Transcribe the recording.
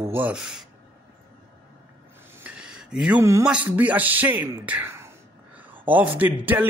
Worse. You must be ashamed of the Delhi.